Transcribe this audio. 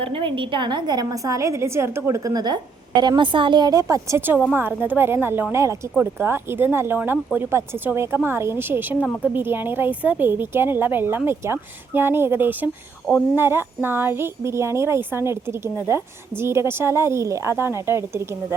വേണ്ടിയിട്ടാണ് ഗരം മസാല ഇതിൽ ചേർത്ത് കൊടുക്കുന്നത്. ഗരം മസാലയുടെ പച്ച ചൊവ മാറുന്നത് വരെ നല്ലോണം ഇളക്കി കൊടുക്കുക. ഇത് നല്ലോണം ഒരു പച്ച ചൊവയൊക്കെ മാറിയതിന് ശേഷം നമുക്ക് ബിരിയാണി റൈസ് വേവിക്കാനുള്ള വെള്ളം വെക്കാം. ഞാൻ ഏകദേശം 1.5 നാഴി ബിരിയാണി റൈസാണ് എടുത്തിരിക്കുന്നത്. ജീരകശാല അരിയില്ലേ, അതാണ് കേട്ടോ എടുത്തിരിക്കുന്നത്.